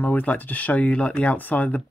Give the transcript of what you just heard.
I always like to just show you like the outside of the